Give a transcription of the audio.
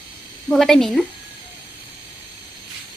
ভোলাটাই main না?